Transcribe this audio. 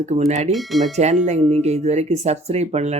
அதுக்கு முன்னாடி நம்ம சேனலை நீங்கள் இது வரைக்கும் சப்ஸ்கிரைப் பண்ணல.